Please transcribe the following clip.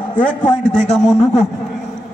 एक पॉइंट देगा मोनू को।